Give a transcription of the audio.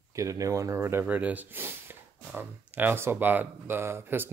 get a new one or whatever it is. I also bought the piston.